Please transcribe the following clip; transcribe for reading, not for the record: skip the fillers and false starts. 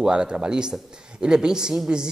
Área trabalhista, ele é bem simples.